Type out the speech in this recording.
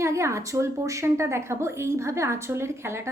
আগে আঁচল পোর্শনটা দেখাবো। এইভাবে আঁচলের খেলাটা।